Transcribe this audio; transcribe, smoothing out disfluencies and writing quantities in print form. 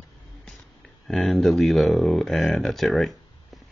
And the Lilo, and that's it, right?